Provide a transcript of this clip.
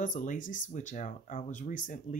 Was a lazy switch out. I was recently